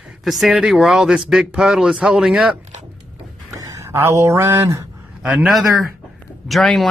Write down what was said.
vicinity where all this big puddle is holding up. I will run another drain